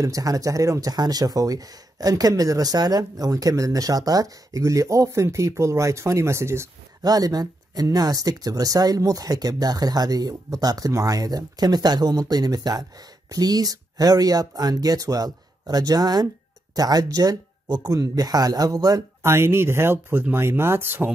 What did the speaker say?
الامتحان التحريري وامتحان الشفوي. نكمل الرسالة أو نكمل النشاطات. يقول لي often people write funny messages، غالبا الناس تكتب رسائل مضحكة بداخل هذه بطاقة المعايدة. كمثال، هو منطيني مثال: please hurry up and get well، رجاء تعجل وكن بحال أفضل. I need help with my maths.